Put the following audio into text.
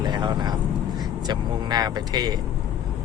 แล้วนะครับ จะมุ่งหน้าไปที่